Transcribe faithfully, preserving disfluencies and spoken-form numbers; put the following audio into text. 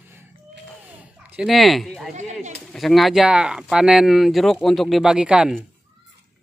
Sini. Sengaja panen jeruk untuk dibagikan.